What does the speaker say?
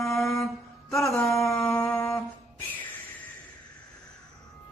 따라단.